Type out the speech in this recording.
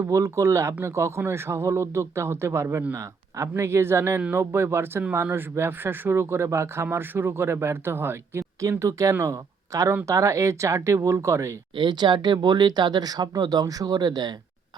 ভুল করলে আপনি কখনোই সফল উদ্যোক্তা হতে পারবেন না। আপনি কি জানেন 90% মানুষ ব্যবসা শুরু করে বা খামার শুরু করে ব্যর্থ হয়? কিন্তু কেন? কারণ তারা এই চারটি ভুল করে। এই চারটি ভুলই তাদের স্বপ্ন ধ্বংস করে দেয়।